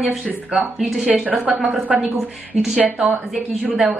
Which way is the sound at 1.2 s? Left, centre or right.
Right.